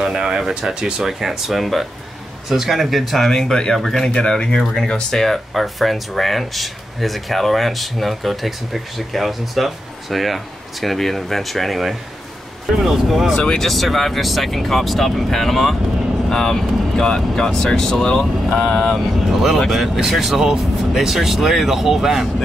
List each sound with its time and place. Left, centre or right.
0.0 s speech: centre
4.6 s speech: centre